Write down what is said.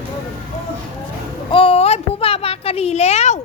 โอ้ย ผู้บ่าวว่าก็ดีแล้ว